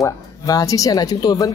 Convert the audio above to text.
Và chiếc xe này chúng tôi vẫn